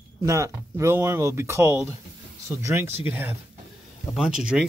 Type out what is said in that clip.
Not real warm, it'll be cold. So drinks, you could have a bunch of drinks.